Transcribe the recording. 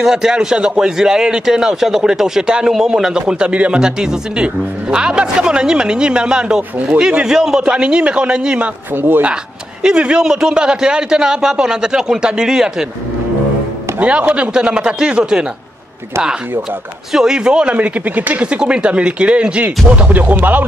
Sasa tayari ushaanza kuwa Israeli tena, ushaanza kuleta ushetani humo humo, unaanza kunitabiria matatizo, si ndio? Ah, basi kama unanyima ninyime Armando. Hivi vyombo tu aninyime kama unanyima. Funguo hii. Ah, hivi vyombo tu mpaka tayari tena hapa hapa unaanza tena kunitabiria tena. Ni yako tena kutenda matatizo tena. Pikipiki hiyo kaka. Sio hivyo, wewe unamiliki pikipiki, siku mimi nitamiliki renji. Wewe utakuja kuomba.